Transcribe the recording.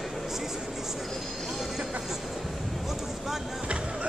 Scissor, kick, go to his back now.